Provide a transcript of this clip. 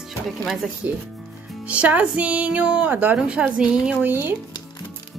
Deixa eu ver o que mais aqui. Chazinho, adoro um chazinho e...